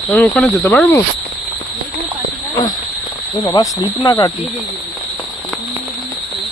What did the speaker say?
আমি ওখানে যেতে পারবো? ও বাবা, স্লিপ না কাটি।